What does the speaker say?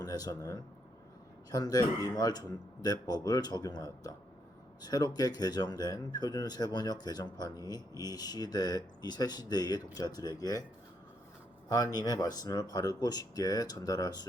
에서는 현대 우리말 존대법을 적용하였다. 새롭게 개정된 표준 새번역 개정판이 이 새 시대의 독자들에게 하나님의 말씀을 바르고 쉽게 전달할 수.